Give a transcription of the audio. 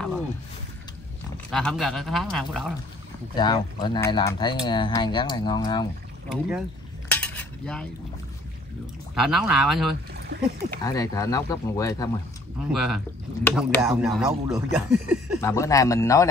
Là không ra cái tháng nào cũng đổ rồi. Sao bữa nay làm thấy hai gắn này ngon không? Ngon chứ. Dai. Thợ nấu nào anh thôi? Ở đây thợ nấu cấp ngoài quê không à. Không quê à. Không ra ông nào nấu cũng được chứ. Mà bữa nay mình nói.